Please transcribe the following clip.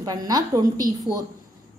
பண்ணால் 24.